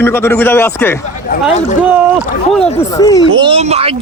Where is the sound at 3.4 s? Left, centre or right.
Centre.